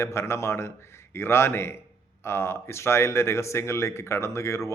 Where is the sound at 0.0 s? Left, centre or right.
Left.